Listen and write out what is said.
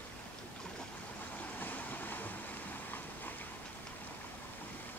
(no speech)